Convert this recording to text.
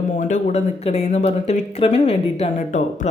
മോന്റെ കൂടെ നിൽക്കണേന്ന് പറഞ്ഞിട്ട് വിക്രമിന് വേണ്ടിയിട്ടാണ് കേട്ടോ.